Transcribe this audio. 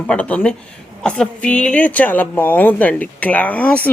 పడుతుంది. అసలు ఫీలే చాలా బాగుందండి. క్లాస్.